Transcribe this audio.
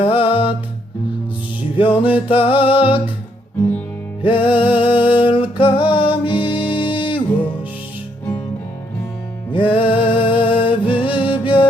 Zdziwiony tak, wielka miłość nie wybiera.